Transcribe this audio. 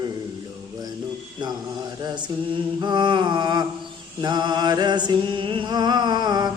Naarasimha Naarasimha.